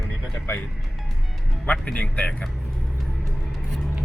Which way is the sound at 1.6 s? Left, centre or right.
Left.